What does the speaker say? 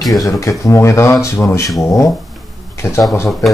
위해서 이렇게 구멍에다 집어넣으시고 이렇게 짜봐서.